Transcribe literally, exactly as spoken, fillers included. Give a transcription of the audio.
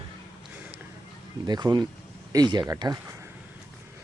দেখুন এই জায়গাটা।